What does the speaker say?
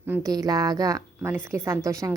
ఇంక ఇలాగా మనసుకి సంతోషంగా.